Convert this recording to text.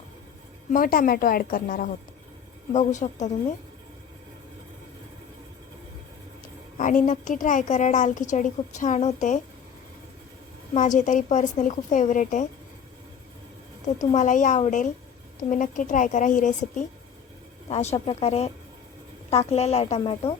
मग tomato add करणार आहोत. बघू शकता तुम्ही. आणि नक्की ट्राय करा, दाल खिचडी खूप छान होते. माझे तरी पर्सनली खूप फेवरेट आहे, तर तुम्हालाही आवडेल. तुम्ही नक्की ट्राय करा ही रेसिपी. अशा प्रकारे टाकलेला आहे टमॅटो.